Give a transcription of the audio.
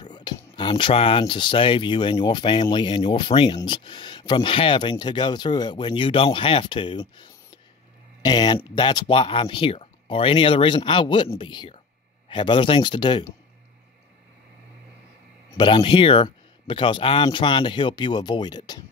Through it. I'm trying to save you and your family and your friends from having to go through it when you don't have to. And that's why I'm here. Or any other reason I wouldn't be here. Have other things to do. But I'm here because I'm trying to help you avoid it.